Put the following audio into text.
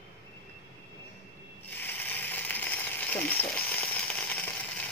Some sauce.